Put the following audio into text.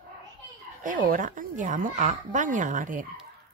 E ora andiamo a bagnare.